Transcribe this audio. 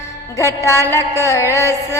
घटाला कळस.